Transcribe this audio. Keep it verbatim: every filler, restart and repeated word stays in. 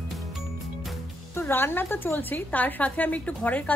তো রান্না তো চলছেই, তার সাথে আমি একটু ঘরের কাজ।